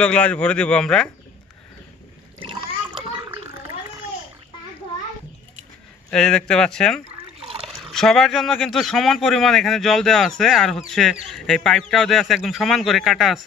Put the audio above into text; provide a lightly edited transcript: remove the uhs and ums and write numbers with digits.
Glass ভরে দিব আমরা। এই যে দেখতে পাচ্ছেন সবার জন্য কিন্তু সমান পরিমাণ এখানে জল দেওয়া আছে, আর হচ্ছে এই পাইপটাও দেওয়া আছে একদম সমান করে কাটা আছে।